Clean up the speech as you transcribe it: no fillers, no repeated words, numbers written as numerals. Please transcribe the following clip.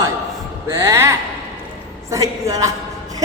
แหม ใส่เกลือละ